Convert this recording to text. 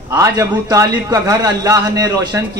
आज अबू तालिब का घर अल्लाह ने रोशन।